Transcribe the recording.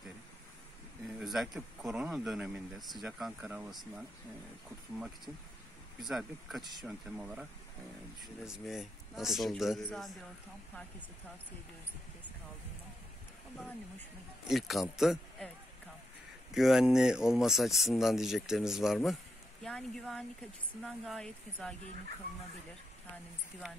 Özellikle korona döneminde sıcak Ankara havasından kurtulmak için güzel bir kaçış yöntemi olarak düşünüyorum. Mi? Nasıldı? Güzel bir ortam. Herkese tavsiye ediyoruz ilk kez kaldığında. Ama beğendim, hoşuma gitti. İlk kamptı. Evet, kamp. Güvenli olması açısından diyecekleriniz var mı? Yani güvenlik açısından gayet güzel. Gelin kalınabilir. Kendimizi güvenli.